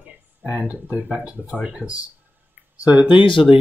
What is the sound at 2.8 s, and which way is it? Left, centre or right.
Speech, right.